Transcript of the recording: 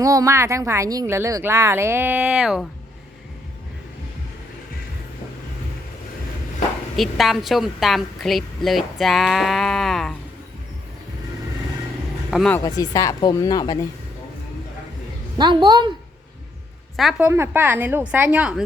โง่มาทั้งฝ่ายยิ่งละเลิกล่าแล้ว ติดตามชมตามคลิปเลยจ้า ป้าเมาก็สิสระผมเนาะบัดนี้ น้องบุ้ม สระผมให้ป้าในลูกสาย้อม